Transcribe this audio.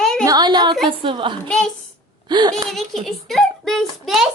Ne alakası var? 5. 1, 2, 3, 4, 5. 5.